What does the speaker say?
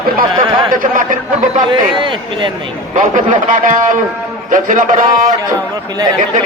Master foundation মাঠের পূর্ব প্রান্তে। Player নেই। বল পেছনে নাটাল, জার্সি নাম্বার 8। এখান থেকে।